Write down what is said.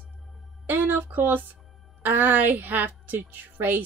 And of course, I have to trace.